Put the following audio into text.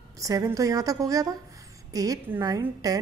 7 तो यहाँ तक हो गया था, 8 9 10।